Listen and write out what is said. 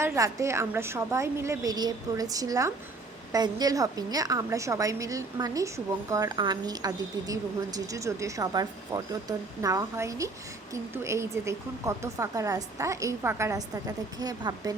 রাতে আমরা সবাই মিলে বেরিয়ে পড়েছিলাম প্যান্ডেল হপিংয়ে। আমরা সবাই মিলে মানে শুভঙ্কর, আমি, আদিতিদি, রোহন জিজু, যদিও সবার ফটো তো নেওয়া হয়নি, কিন্তু এই যে দেখুন কত ফাঁকা রাস্তা। এই ফাঁকা রাস্তাটা দেখে ভাববেন।